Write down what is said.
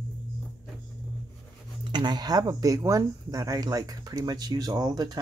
And I have a big one that I like pretty much use all the time.